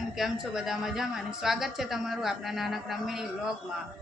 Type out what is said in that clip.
કેમ છો બધા મજામાં? અને સ્વાગત છે તમારું આપણા નાનકડા મિની વ્લોગમાં.